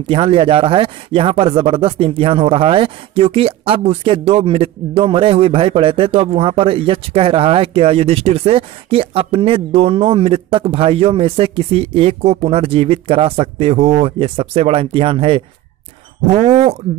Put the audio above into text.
इम्तिहान लिया जा रहा है। यहाँ पर ज़बरदस्त इम्तिहान हो रहा है, क्योंकि अब उसके दो मरे हुए भाई पड़े थे। तो अब वहाँ पर यक्ष कह रहा है कि युधिष्ठिर से कि अपने दोनों मृतक भाइयों में से किसी एक को पुनर्जीवित करा सकते हो। ये सबसे बड़ा इम्तिहान है। Who.